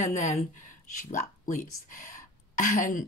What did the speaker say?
And then she leaves. And